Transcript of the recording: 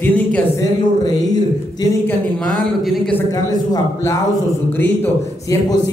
Tienen que hacerlo reír, tienen que animarlo, tienen que sacarle sus aplausos, sus gritos, si es posible.